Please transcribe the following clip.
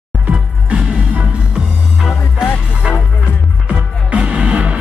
I'll be back to drive her in.